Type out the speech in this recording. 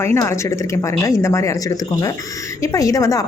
ஃபைனாக அரைச்சி எடுத்திருக்கேன் பாருங்கள். இந்த மாதிரி அரைச்சி எடுத்துக்கோங்க. இப்போ இதை வந்து